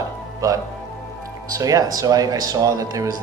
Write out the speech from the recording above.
But so yeah, so I saw that there was